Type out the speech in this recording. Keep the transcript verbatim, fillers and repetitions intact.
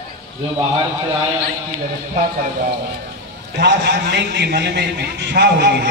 जो बाहर से आए उनकी व्यवस्था करवाओ। कथा सुनने की मन में इच्छा हुई है।